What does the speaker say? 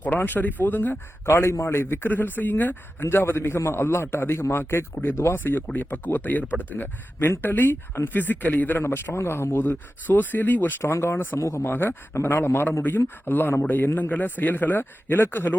குர்ஆன் ஷரீஃப் ஓதுங்க, காலை மாலை விக்ருகள் செய்யுங்க. அஞ்சாவது மிகமா அல்லாஹ்ட்ட அதிகமாக கேட்கக்கூடிய துவா செய்யக்கூடிய பக்குவத்தை ஏற்படுத்துங்க. Mentally and physically இதில் நம்ம ஸ்ட்ராங் ஆகும்போது சோசியலி ஒரு ஸ்ட்ராங்கான சமூகமாக நம்மளால மாற முடியும். அல்லாஹ் நம்முடைய எண்ணங்களை, செயல்களை, இலக்குகளோடு.